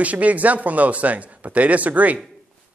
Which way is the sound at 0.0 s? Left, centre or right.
Right.